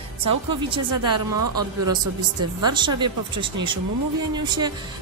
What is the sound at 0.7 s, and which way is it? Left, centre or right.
Speech, centre.